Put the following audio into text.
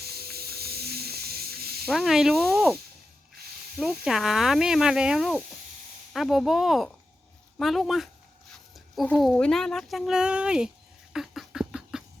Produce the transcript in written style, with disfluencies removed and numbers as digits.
ว่าไงลูก ลูกจ๋าแม่มาแล้วลูก อาโบโบ มาลูกมา โอ้โหน่ารักจังเลย